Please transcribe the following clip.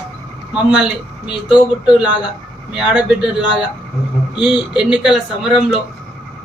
మమ్మల్ని మీ తోబుట్టులాగా, మీ ఆడబిడ్డలాగా ఈ ఎన్నికల సమరంలో.